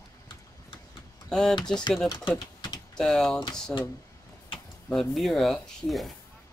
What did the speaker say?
I'm just gonna put down some Mymeara here.